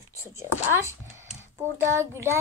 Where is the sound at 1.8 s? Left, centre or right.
Centre.